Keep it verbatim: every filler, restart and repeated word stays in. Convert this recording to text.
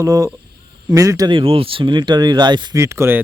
হলো military rules, military life lead করে।